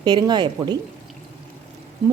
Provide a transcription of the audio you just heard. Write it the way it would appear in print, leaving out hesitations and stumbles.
பெருங்காய பொடி.